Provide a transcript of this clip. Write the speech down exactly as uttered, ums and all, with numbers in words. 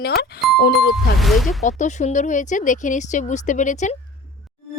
নেওয়ার অনুরোধ থাকবে। এই যে কত সুন্দর হয়েছে দেখে নিশ্চয়ই বুঝতে পেরেছেন।